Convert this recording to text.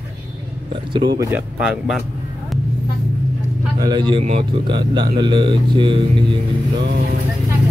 ដាក់ស្រួលប្រយ័ត្នប៉ើងបាត់។ ឥឡូវយើងមកធ្វើការដាក់នៅលើជើងនេះយើងវិញម្ដង។